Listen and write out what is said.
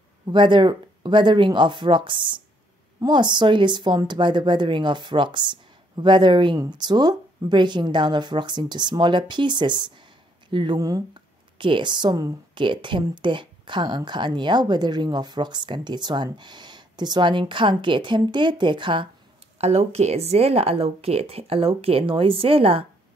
Weathering of rocks. More soil is formed by the weathering of rocks. Weathering chu breaking down of rocks into smaller pieces. Lung ke som ke them te khang ang kha ania weathering of rocks kan ti chuan. Ti chuanin khang ke them te te kha alo ke zela, alo ke nawi zela.